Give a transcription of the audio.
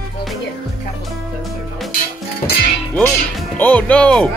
Whoa! Oh no!